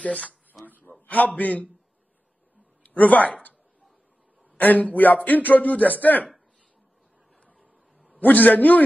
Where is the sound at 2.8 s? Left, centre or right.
Left.